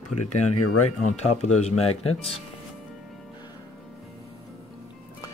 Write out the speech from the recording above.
Put it down here right on top of those magnets.